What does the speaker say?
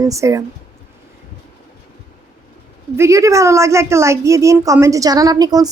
Serum. ভিডিওটি ভালো লাগলে একটা লাইক দিয়ে দিন, কমেন্টে জানান আপনি কোন।